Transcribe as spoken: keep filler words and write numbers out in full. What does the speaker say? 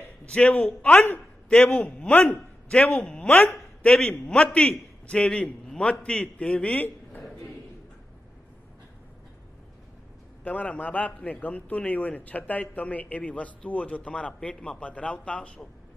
જેવું અન્ન તેવું મન, જેવું મન તેવી મતિ, જેવી મતિ તેવી. તમારા મા બાપને ગમતું નહીં હોય ને છતાંય તમે એવી વસ્તુઓ જો તમારા પેટમાં પધરાવતા હશો.